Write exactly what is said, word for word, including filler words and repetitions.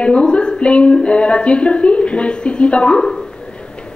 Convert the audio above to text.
Diagnosis plain radiography وال C T طبعا.